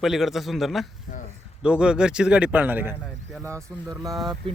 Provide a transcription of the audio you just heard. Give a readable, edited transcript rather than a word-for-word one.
पलीकडचा सुंदर ना? दोघं घरचीच गाडी पाळणार आहे का? नाही, त्याला सुंदरला.